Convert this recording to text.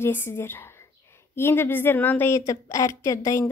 Бересіздер. Енді біздер мынандай етіп әріптер дайындап.